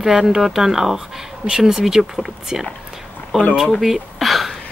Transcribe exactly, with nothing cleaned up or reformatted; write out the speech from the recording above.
Werden dort dann auch ein schönes Video produzieren. Und Hallo. Tobi...